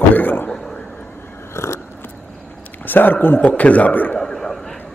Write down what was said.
হয়ে গেল। স্যার কোন পক্ষে যাবে?